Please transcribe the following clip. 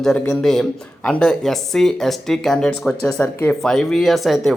జరిగింది. And SC ST క్యాండిడేట్స్కి వచ్చేసరికి 5 ఇయర్స్ అయితే.